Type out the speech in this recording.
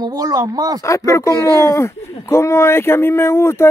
Vos lo amás. Ay, pero cómo es que a mí me gusta.